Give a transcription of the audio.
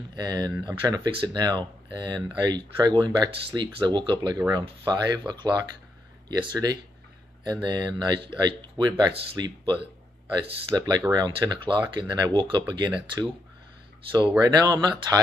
And I'm trying to fix it now. And I try going back to sleep because I woke up like around 5 o'clock yesterday. And then I went back to sleep, but I slept like around 10 o'clock, and then I woke up again at 2. So right now I'm not tired.